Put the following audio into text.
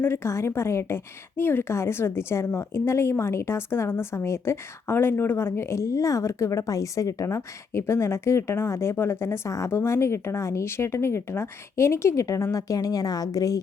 ഞാനൊരു കാര്യം പറയട്ടെ, നീ ഒരു കാര്യം ശ്രദ്ധിച്ചായിരുന്നോ? ഇന്നലെ ഈ മണി ടാസ്ക് നടന്ന സമയത്ത് അവൾ എന്നോട് പറഞ്ഞു എല്ലാവർക്കും ഇവിടെ പൈസ കിട്ടണം, ഇപ്പം നിനക്ക് കിട്ടണം, അതേപോലെ തന്നെ സാബുമാന് കിട്ടണം, അനീഷേട്ടന് കിട്ടണം, എനിക്കും കിട്ടണം എന്നൊക്കെയാണ് ഞാൻ ആഗ്രഹിക്കുന്നത്.